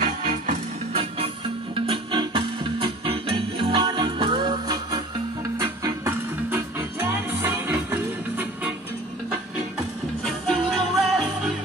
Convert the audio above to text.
Make you wanna move. Dancing feet. To the rescue.